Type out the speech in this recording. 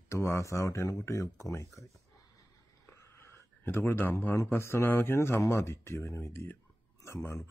ආසාවට යනකොට ඒ ඔක්කොම එකයි. එතකොට ධම්මානුපස්සනාව කියන්නේ සම්මා දිට්ඨිය වෙන විදිය.